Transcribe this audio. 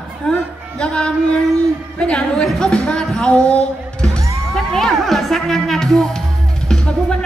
ฮะ อย่ามาเมื่อย เป็นหยัง เขาสิว่าเฒ่า จักแล้ว เขาละซักงักๆ อยู่ เขาพูดว่า